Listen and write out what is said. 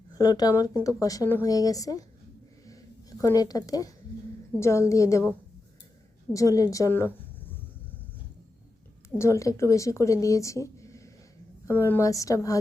আলুটা আমার কিন্তু কষানো হয়ে গেছে। এখন এটাতে জল দিয়ে দেব ঝোলের জন্য। ঝোলটা একটু বেশি করে দিয়েছি। আমার মাছটা।